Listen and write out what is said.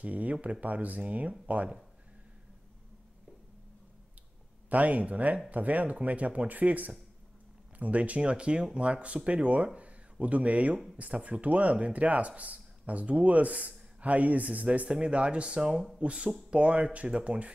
Aqui o preparozinho, olha. Tá indo, né? Tá vendo como é que é a ponte fixa? Um dentinho aqui, um arco superior, o do meio está flutuando, entre aspas. As duas raízes da extremidade são o suporte da ponte.